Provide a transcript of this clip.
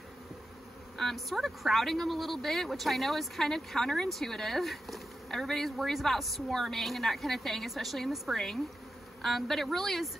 I'm sort of crowding them a little bit, which I know is kind of counterintuitive. Everybody worries about swarming and that kind of thing, especially in the spring. But it really is